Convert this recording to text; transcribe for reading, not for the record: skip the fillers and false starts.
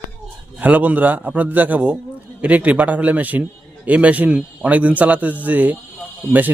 Hello বন্ধুরা, আপনাদের দেখাবো এটি একটি বাটারফ্লাই মেশিন। এই মেশিন অনেকদিন চালাতে যেয়ে মেশিন।